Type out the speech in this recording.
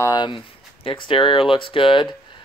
The exterior looks good.